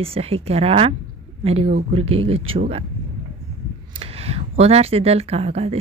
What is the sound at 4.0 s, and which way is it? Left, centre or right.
Speech, right.